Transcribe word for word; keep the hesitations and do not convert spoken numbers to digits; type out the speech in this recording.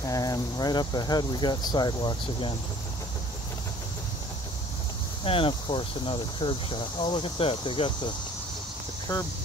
And right up ahead we got sidewalks again. And of course another curb shot. Oh, look at that. They got the, the curb.